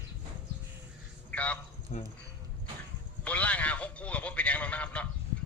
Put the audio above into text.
ครับ บนล่างหาหกคู่กับว่าเป็นอย่างหรอกนะครับเนาะ